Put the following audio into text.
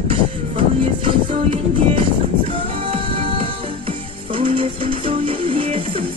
枫叶匆匆，云也匆匆，枫叶匆匆，云也匆。